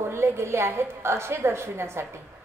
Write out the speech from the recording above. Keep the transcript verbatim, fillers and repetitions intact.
बोलले गेले आहेत असे दर्शविण्यासाठी.